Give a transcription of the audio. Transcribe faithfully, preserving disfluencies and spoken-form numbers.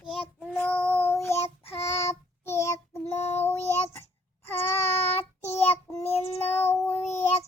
એક નવ એક સાત, એક નવ એક સાત, એક નવ એક.